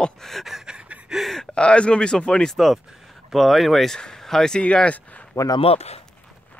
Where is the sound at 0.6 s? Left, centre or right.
Right.